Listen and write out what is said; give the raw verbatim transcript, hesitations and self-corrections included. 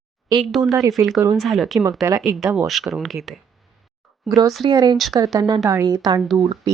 एक दोनदा रिफिल करून झालं की मग त्याला एकदा वॉश करून घेते. ग्रोसरी अरेंज करताना डाळी, तांदूळ.